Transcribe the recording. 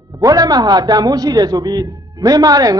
ဘွဲ့လက်မှတ်ဟာတန်ဖိုးရှိတယ်ဆိုပြီးမင်းမတဲ့။